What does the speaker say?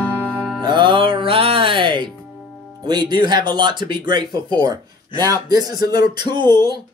All right. We do have a lot to be grateful for. Now, this is a little tool.